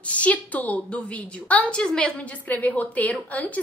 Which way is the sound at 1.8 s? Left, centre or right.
Centre.